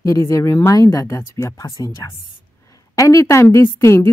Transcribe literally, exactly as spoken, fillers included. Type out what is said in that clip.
It is a reminder that we are passengers. Anytime this thing, this